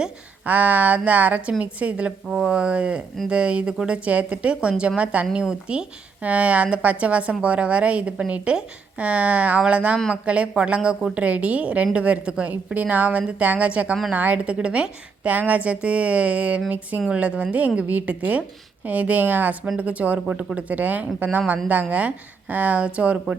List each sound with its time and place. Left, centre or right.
0.4 s a woman's voice: right
2.3 s a woman's voice: centre